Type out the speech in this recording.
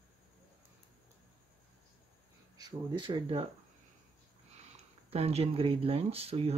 So these are the tangent grade lines. So you